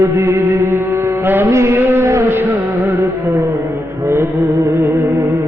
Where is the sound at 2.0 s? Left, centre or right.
Right.